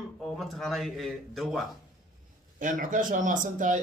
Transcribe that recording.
Oo mataqaanay dawo ah. Cukaash, waa mahadsan tahay.